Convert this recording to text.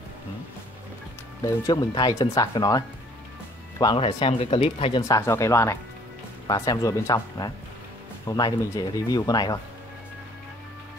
Đây, hôm trước mình thay chân sạc cho nó này. Các bạn có thể xem cái clip thay chân sạc cho cái loa này và xem ruột bên trong. Đấy. Hôm nay thì mình chỉ review con này thôi.